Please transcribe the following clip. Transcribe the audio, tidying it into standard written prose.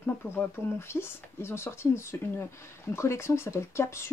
Pour mon fils, ils ont sorti une collection qui s'appelle Capsule.